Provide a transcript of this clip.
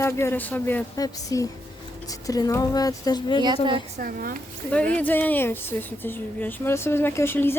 Ja biorę sobie Pepsi cytrynowe, ty też bierzesz? Ja tak samo. Do jedzenia nie wiem, czy sobie coś wziąć. Może sobie wezmę jakiegoś.